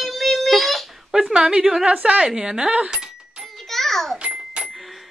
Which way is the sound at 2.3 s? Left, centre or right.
Centre.